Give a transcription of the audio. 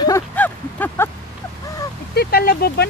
Iti talababan.